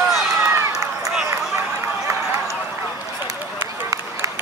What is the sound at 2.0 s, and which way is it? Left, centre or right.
Run, right.